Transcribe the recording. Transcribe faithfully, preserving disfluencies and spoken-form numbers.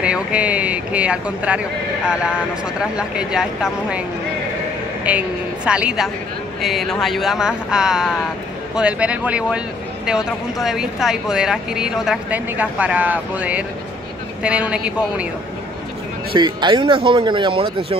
Creo que, que al contrario, a la, nosotras las que ya estamos en, en salida, eh, nos ayuda más a poder ver el voleibol de otro punto de vista y poder adquirir otras técnicas para poder tener un equipo unido. Sí, hay una joven que nos llamó la atención.